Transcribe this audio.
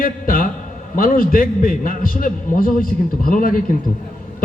মানুষ দেখবে না আসলে মজা হয়েছে কিন্তু, ভালো লাগে কিন্তু।